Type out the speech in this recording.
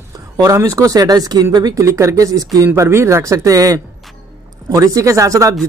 और हम इसको सेटर स्क्रीन पर भी क्लिक करके स्क्रीन पर भी रख सकते हैं। और इसी के साथ साथ आप